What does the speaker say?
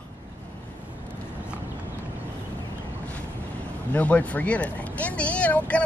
Nobody'd forget it. Indiana, what kind of